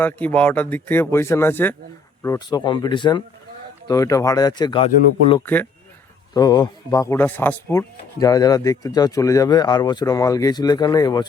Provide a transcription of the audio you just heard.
কি 12টার দিক থেকে পজিশন আছে, road show competition. তো এটা ভাড়া যাচ্ছে গাজন উপলক্ষে। তো বাঁকুড়া শাসপুর, যারা যারা দেখতে চাও চলে যাবে। আর বছরও মাল গিয়েছিল এখানে, এবছর।